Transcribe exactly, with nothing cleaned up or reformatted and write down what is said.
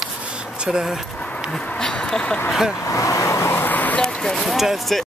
Ta-da. Da, da, da. Fantastic.